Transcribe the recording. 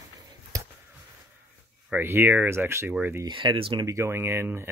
Right here is actually where the head is going to be going in.